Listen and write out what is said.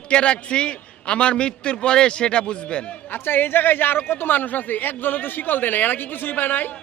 আটকে রাখছি, আমার মৃত্যুর পরে সেটা বুঝবেন। আচ্ছা, এই জায়গায় যে আরো কত মানুষ আছে, একজনও তো শিকল দেয় না, এরা কি কিছুই পায় নাই?